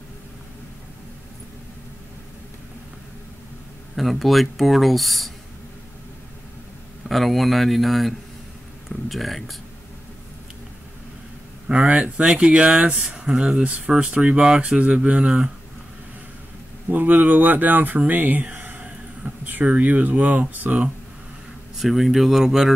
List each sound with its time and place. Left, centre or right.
3.9 s speech: centre
7.1 s speech: centre
11.7 s speech: centre
14.8 s speech: right
16.9 s speech: right
21.7 s speech: centre